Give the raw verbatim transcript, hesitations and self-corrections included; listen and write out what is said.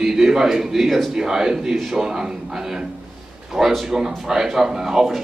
Die Idee war eben die, jetzt die Heiden, die schon an eine Kreuzigung am Freitag und eine Auferstehung